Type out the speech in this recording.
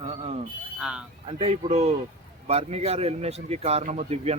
అంటే ఇప్పుడు భరణి గారు ఎలిమినేషన్ కి కారణము దివ్య.